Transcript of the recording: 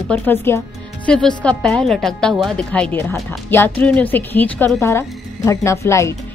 ऊपर फंस गया। सिर्फ उसका पैर लटकता हुआ दिखाई दे रहा था। यात्रियों ने उसे खींच कर उतारा। घटना फ्लाइट।